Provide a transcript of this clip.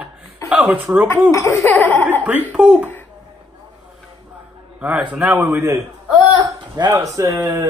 Oh, it's real poop. It's pink poop. All right, so now what do we do? Now it says.